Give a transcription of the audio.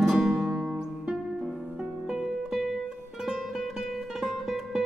(no speech)